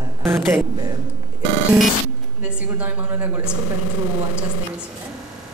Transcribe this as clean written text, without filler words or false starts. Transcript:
Desigur, doamna Emanuela Golescu, pentru această emisiune.